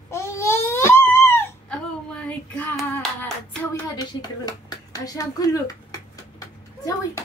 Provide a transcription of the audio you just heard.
Oh my God، سوي هذا شكله عشان كله سوي.